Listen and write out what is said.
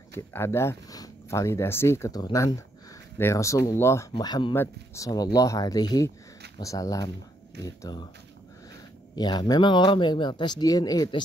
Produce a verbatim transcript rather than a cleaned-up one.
Ada validasi keturunan dari Rasulullah Muhammad Shallallahu Alaihi Wasallam gitu. Ya memang orang banyak bilang tes D N A, tes.